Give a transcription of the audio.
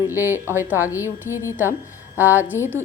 নইলে হয়তো আগেই উঠিয়ে দিতাম। যেহেতু।